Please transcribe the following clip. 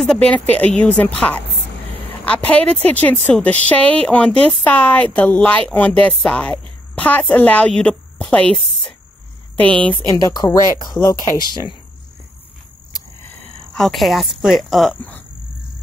The benefit of using pots. I paid attention to the shade on this side, the light on that side. Pots allow you to place things in the correct location. Okay, I split up.